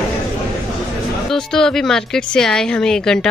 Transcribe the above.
दोस्तों अभी मार्केट से आए हमें 1 घंटा।